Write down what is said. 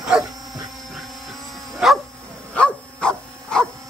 (no speech)